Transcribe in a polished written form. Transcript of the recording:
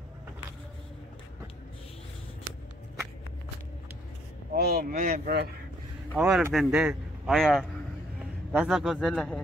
Oh man, bro. I would have been dead. Oh yeah. That's a Godzilla head.